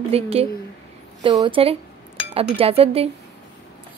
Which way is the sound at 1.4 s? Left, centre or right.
Right.